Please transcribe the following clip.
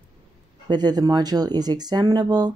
Whether the module is examinable.